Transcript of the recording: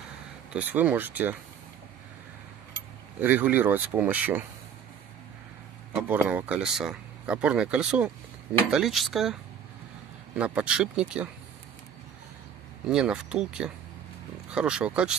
То есть вы можете регулировать с помощью опорного колеса. Опорное колесо металлическое, на подшипнике, не на втулке, хорошего качества.